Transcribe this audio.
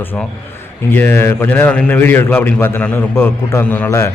சந்தோஷம். இங்கே கொஞ்ச நேரம் நின்று வீடியோ எடுக்கலாம் அப்படின்னு பார்த்தேன் நான். ரொம்ப கூட்டம் இருந்ததுனால.